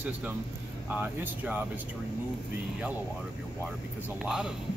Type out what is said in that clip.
System, its job is to remove the yellow out of your water, because a lot of